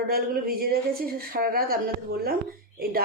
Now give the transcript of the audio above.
ডালগুলো ভিজিয়ে রেখেছি সারা রাত, আপনাদের বললাম। এই।